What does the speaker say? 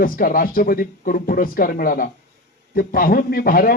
पुरस्कार, राष्ट्रपतीकडून पुरस्कार मिळाला. ते पाहून मी भारावून.